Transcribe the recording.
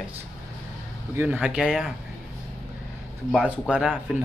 क्योंकि नहा के आया, तो बाल सुखा रहा, फिर।